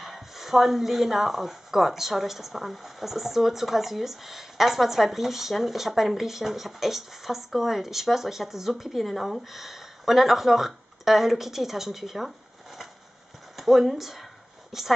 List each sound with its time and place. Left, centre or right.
0.0 s speech: centre
13.6 s speech: centre